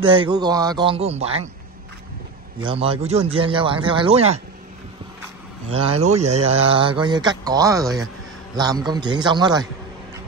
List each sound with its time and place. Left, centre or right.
0.0 s speech: centre
2.6 s speech: centre
5.7 s speech: centre